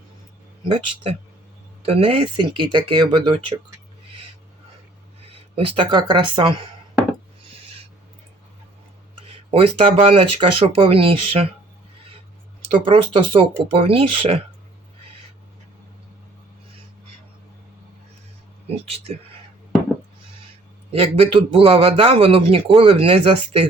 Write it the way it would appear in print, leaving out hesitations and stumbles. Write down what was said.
Бачите? Тонесенький такий ободочок. Ось така краса. Ось та баночка, що повніше. То просто соку повніше. Бачите? Якби тут була вода, воно б ніколи б не застигло.